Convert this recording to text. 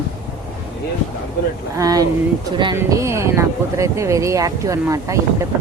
And చూడండి, నా కూతురు అయితే వెరీ యాక్టివ్ అనమాట. ఎప్పుడెప్పుడు.